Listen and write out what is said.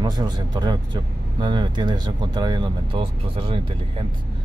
Conocen los en Torreón. Yo no me metí en dirección contraria en los mentados cruceros inteligentes.